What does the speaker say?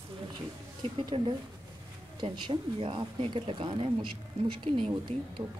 Keep it under tension, या आपने अगर लगाना है, मुश्किल नहीं होती तो।